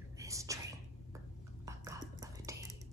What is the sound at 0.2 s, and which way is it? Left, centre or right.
Whispering, centre.